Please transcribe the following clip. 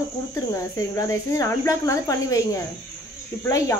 கொடுத்துருங்க, சரிங்களா? தயவு செஞ்சு அன்பிளாக்னாவது பண்ணி வைங்க. இப்படிலாம்.